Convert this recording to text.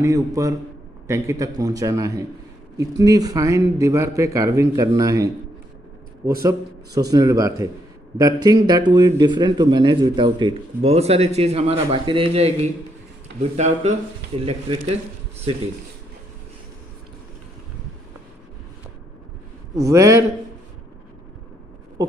ऊपर टैंकी तक पहुंचाना है, इतनी फाइन दीवार पे कार्विंग करना है, वो सब सोचने वाली बात है। The thing that we different to manage without it, बहुत सारी चीज़ हमारा बाकी रह जाएगी without electricity. Where.